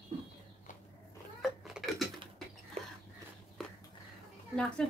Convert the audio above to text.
नाक से।